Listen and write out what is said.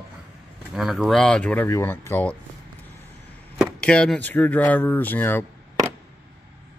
Or in a garage, whatever you want to call it. Cabinet screwdrivers, you know.